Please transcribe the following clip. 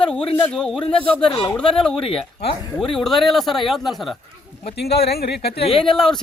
Sir, ಊರಿಂದ ಜವಾಬ್ದಾರಿ ಇಲ್ಲ, ಉಡ್ದಾರೆ ಇಲ್ಲ ಊರಿಗೆ. ಊರಿಗೆ ಉಡ್ದಾರೆ ಇಲ್ಲ ಸರ್, ಹೇಳ್ದ್ನಲ್ಲ ಸರ್. ಮತ್ತೆ ಹಿಂಗಾದ್ರೆ ಹೆಂಗ್ರಿ ಕತೆ? ಏನಿಲ್ಲ ಅವ್ರು.